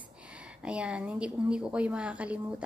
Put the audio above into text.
Ayan, hindi ko kayo makakalimutan.